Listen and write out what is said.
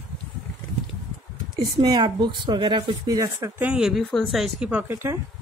इसमें आप बुक्स वगैरह कुछ भी रख सकते हैं। ये भी फुल साइज की पॉकेट है।